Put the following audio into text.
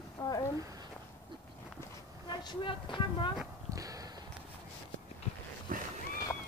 Alright then. Now, should we have the camera?